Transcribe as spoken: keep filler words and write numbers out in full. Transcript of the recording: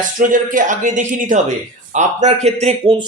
অ্যাস্ট্রোলজারকে আগে দেখিয়ে নিতে হবে আপনার ক্ষেত্রে কোন।